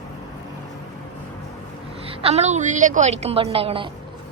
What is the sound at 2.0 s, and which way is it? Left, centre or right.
A woman's voice, right.